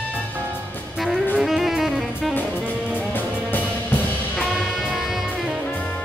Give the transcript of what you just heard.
(no speech)